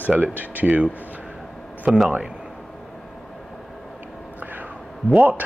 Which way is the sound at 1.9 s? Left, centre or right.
Centre.